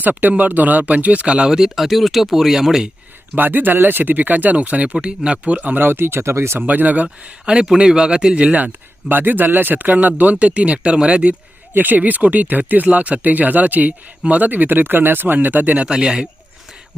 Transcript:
September 2025 कालावधीत अतिवृष्टी, पूर यामुळे बाधित झालेल्या शेतीपिकांच्या नुकसानीपोटी नागपूर, अमरावती, छत्रपती संभाजीनगर आणि पुणे विभागातील जिल्ह्यांत बाधित झालेल्या शेतकऱ्यांना 2 ते 3 हेक्टर मर्यादित 120 कोटी 33 लाख 87 हजाराची मदत वितरित करण्यास मान्यता देण्यात आली आहे.